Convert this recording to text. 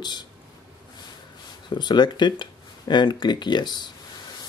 So select it and click yes.